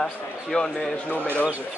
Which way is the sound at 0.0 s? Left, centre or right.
Centre.